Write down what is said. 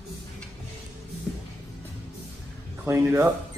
Clean it up.